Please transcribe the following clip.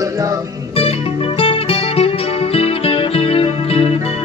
The long way.